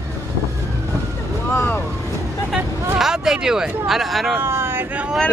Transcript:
Whoa. How'd they do it? I don't.